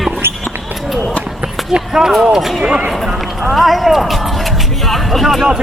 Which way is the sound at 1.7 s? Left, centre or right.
Centre.